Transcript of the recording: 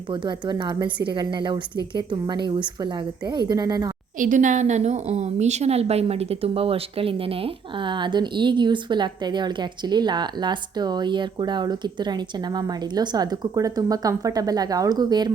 ಇರ್ಬೋದು ಅಥವಾ ನಾರ್ಮಲ್ ಸೀರೆಗಳನ್ನೆಲ್ಲ ಉಡಿಸ್ಲಿಕ್ಕೆ ತುಂಬಾ ಯೂಸ್ಫುಲ್ ಆಗುತ್ತೆ. ಇದನ್ನು ನಾನು ಮೀಶೋನಲ್ಲಿ ಬೈ ಮಾಡಿದ್ದೆ ತುಂಬ ವರ್ಷಗಳಿಂದನೇ. ಅದನ್ನು ಈಗ ಯೂಸ್ಫುಲ್ ಆಗ್ತಾಯಿದೆ ಅವಳಿಗೆ. Actually last year ಕೂಡ ಅವಳು ಕಿತ್ತೂರು ರಾಣಿ ಚೆನ್ನಮ್ಮ ಮಾಡಿದ್ಲು. ಸೊ ಅದಕ್ಕೂ ಕೂಡ ತುಂಬ ಕಂಫರ್ಟಬಲ್ ಆಗಿ ಅವಳಿಗೂ ವೇರ್.